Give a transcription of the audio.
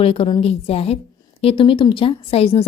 गोळे करून घ्यायचे आहेत. हे तुम्ही तुमच्या साईजनुसार.